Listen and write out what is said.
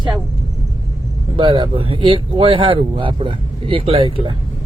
આવું. બરાબર, એક હોય સારું, આપણે એકલા એકલા.